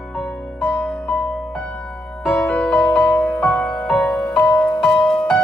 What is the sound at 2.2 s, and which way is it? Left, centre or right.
Music, left.